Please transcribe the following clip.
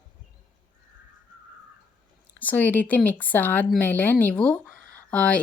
so ಈ ರೀತಿ mix ಆದಮೇಲೆ ನೀವು